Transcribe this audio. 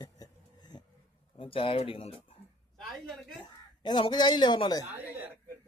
ചായ കുടിക്കുന്നുണ്ട്. നമുക്ക് ചായ ഇല്ലേ പറഞ്ഞോലെ?